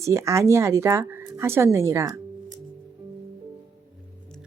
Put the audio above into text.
아니하리라 하셨느니라.